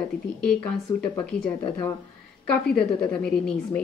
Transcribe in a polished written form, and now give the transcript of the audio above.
जाती थी, एक आंसू टपक ही जाता था, काफ़ी दर्द होता था मेरे नीज़ में।